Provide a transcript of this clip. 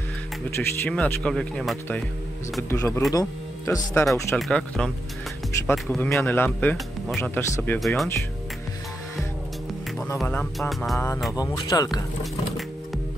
Wyczyścimy, aczkolwiek nie ma tutaj zbyt dużo brudu. To jest stara uszczelka, którą w przypadku wymiany lampy można też sobie wyjąć, bo nowa lampa ma nową uszczelkę.